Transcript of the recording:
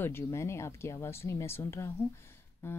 You, मैंने आपकी आवाज़ सुनी, मैं सुन रहा हूँ।